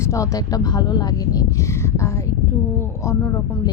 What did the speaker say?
অত একটা ভালো লাগেনি, একটু অন্যরকম।